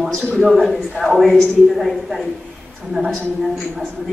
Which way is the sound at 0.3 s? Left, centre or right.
Centre.